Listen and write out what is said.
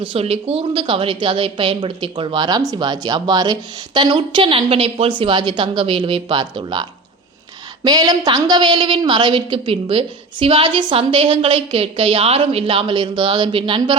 சொல்லி கூர்ந்து கவனித்து அதை பயன்படுத்திக் கொள்வாராம் சிவாஜி. அவ்வாறு தன் உற்ற நண்பனைப் போல் சிவாஜி தங்கவேலுவை பார்த்துள்ளார். மேலும் தங்கவேலுவின் மறைவிற்கு பின்பு சிவாஜி சந்தேகங்களை கேட்க யாரும் இல்லாமல் இருந்தது. அதன் பின் நண்பர்.